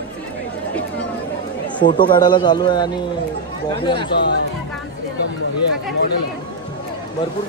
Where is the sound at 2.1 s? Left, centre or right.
Centre.